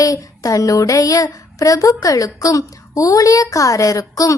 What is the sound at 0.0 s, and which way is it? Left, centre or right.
A woman's voice, left.